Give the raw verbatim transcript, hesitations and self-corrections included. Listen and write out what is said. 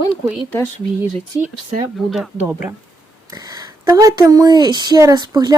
І теж в її житті все буде добре. Давайте ми ще раз поглянемо.